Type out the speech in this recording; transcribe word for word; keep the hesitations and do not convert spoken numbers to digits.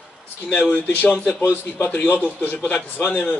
Zginęły tysiące polskich patriotów, którzy po tak zwanym